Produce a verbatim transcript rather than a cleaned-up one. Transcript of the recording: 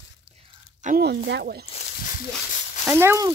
I'm going that way. Yeah. And then.